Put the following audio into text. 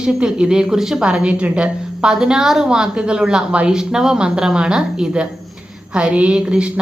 ഇതേക്കുറിച്ച് പറഞ്ഞിട്ടുണ്ട്. 16 വാക്കുകളുള്ള വൈഷ്ണവ മന്ത്രമാണ് ഇത്. ഹരേ കൃഷ്ണ.